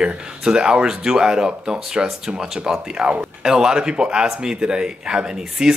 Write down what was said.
So the hours do add up. Don't stress too much about the hours. And a lot of people ask me, did I have any seasonal